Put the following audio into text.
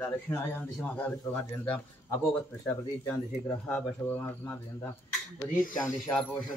దక్షిణాయాం దిశి మాతాపితృమార్జయంతాం అపోపస్పృశ ప్రతీచ్యాం దిశి గ్రహ పశవమార్జయంతాం ఉదీచ్యాం దిశ.